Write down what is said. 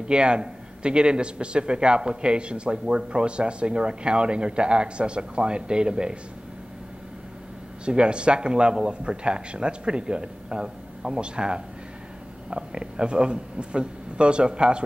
Again, to get into specific applications like word processing or accounting or to access a client database. So you've got a second level of protection. That's pretty good, almost half. Okay. For those who have password